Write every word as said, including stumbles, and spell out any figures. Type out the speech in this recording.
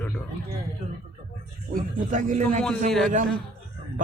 ওই কোথা গেলে নাকি সব মন্দির একটা। ওইরকম।